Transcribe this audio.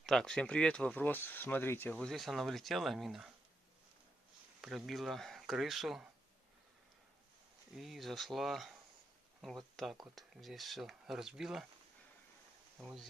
Так, всем привет, вопрос. Смотрите, вот здесь она влетела, мина. Пробила крышу и зашла вот так вот. Здесь все разбила. Вот.